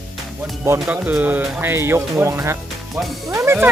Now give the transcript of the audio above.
บนก็คือให้ยกงวงนะฮะ บน